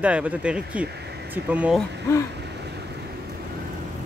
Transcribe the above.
Да, вот этой реки, типа, мол.